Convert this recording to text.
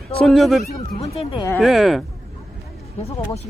손녀들 지금 두 번째인데 예. 계속 오고 싶.